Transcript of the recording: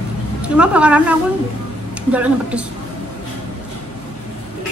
Cuma bakalan aku njaluk yang pedes.